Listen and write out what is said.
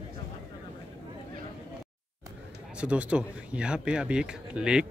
सो दोस्तों यहाँ पे अभी एक लेक।